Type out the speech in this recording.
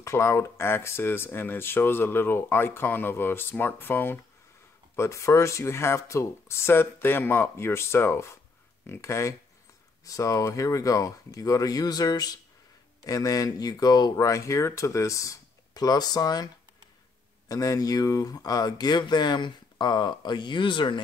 CloudAccess, and it shows a little icon of a smartphone. But first you have to set them up yourself. Okay, so here we go. You go to users, and then you go right here to this plus sign, and then you give them a username.